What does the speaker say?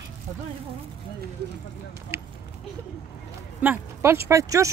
ما بال چوپایت جور.